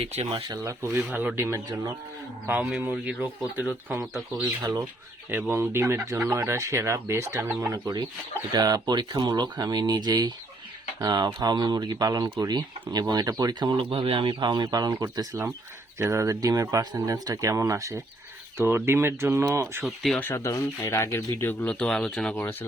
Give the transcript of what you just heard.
দিচ্ছে মাশাআল্লাহ, খুবই ভালো ডিমের জন্য। ফাউমি মুরগির রোগ প্রতিরোধ ক্ষমতা খুবই ভালো এবং ডিমের জন্য এটা সেরা, বেস্ট আমি মনে করি। এটা পরীক্ষামূলক, আমি নিজেই ফাউমি মুরগি পালন করি এবং এটা পরীক্ষামূলকভাবে আমি ফাউমি পালন করতেছিলাম যে তাদের ডিমের পার্সেন্টেজটা কেমন আসে। তো ডিমের জন্য সত্যি অসাধারণ। এর আগের ভিডিওগুলোতেও আলোচনা করেছিলাম।